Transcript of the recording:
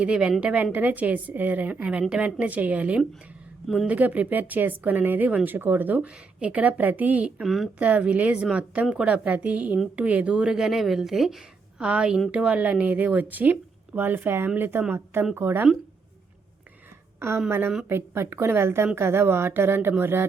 ఇది వెంట వెంటనే చేయాలి. ముందుగా ప్రిపేర్ చేసుకొని అనేది ఉంచకూడదు. ఇక్కడ ప్రతి అంత విలేజ్ మొత్తం కూడా ప్రతి ఇంటి ఎదురుగానే వెళ్తే ఆ ఇంటి వాళ్ళు అనేది వచ్చి వాళ్ళ ఫ్యామిలీతో మొత్తం కూడా మనం పట్టుకొని వెళ్తాం కదా వాటర్ అంటే ముర్రా.